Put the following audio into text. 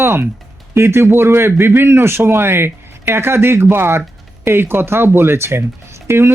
ইতিপূর্বে বিভিন্ন সময়ে একাধিকবার এই কথা বলেছেন।